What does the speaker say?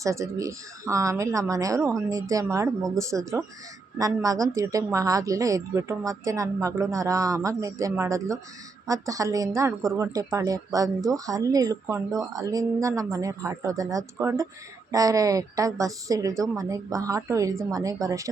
ಹತ್ತಿದ್ವಿ. ಆಮೇಲೆ ನಮ್ಮ ಮನೆಯವರು ಒಂದು ನಿದ್ದೆ ಮಾಡಿ ಮುಗಿಸಿದ್ರು. ನನ್ನ ಮಗನ ತೀಟೆಗೆ ಆಗಲಿಲ್ಲ, ಎದ್ಬಿಟ್ಟು. ಮತ್ತು ನನ್ನ ಮಗಳೂ ಆರಾಮಾಗಿ ನಿದ್ದೆ ಮಾಡಿದ್ಲು. ಮತ್ತು ಅಲ್ಲಿಂದ ಗೊರಗುಂಟೆಪಾಳ್ಯಕ್ಕೆ ಬಂದು ಅಲ್ಲಿ ಇಳ್ಕೊಂಡು, ಅಲ್ಲಿಂದ ನಮ್ಮ ಮನೆಯವ್ರು ಆಟೋದಲ್ಲಿ ಹತ್ಕೊಂಡು ಡೈರೆಕ್ಟಾಗಿ ಬಸ್ ಇಳಿದು ಮನೆಗೆ ಆಟೋ ಇಳಿದು ಮನೆಗೆ ಬರೋಷ್ಟಕ್ಕೆ.